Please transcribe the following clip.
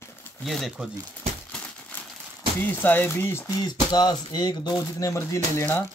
ये देखो जी, पीस चाहे 20, 30, 50, 1, 2 जितने मर्जी ले लेना।